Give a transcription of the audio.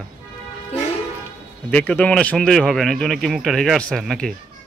কি? দেখতে তো মনে হয় সুন্দরী হবেন, এই জন্য কি মুখটা ঢেকে আসছেন নাকি?